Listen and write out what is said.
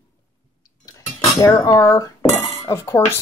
There are, of course,